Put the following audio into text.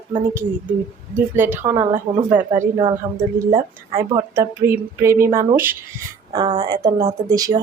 মানে কি দুই প্লেট হন আল্লাহ হনো ব্যাপারই ন, আলহামদুলিল্লাহ। আঁই ভর্তা প্রেমী মানুষ, এতল্লা আঁত্তে দেশীয়।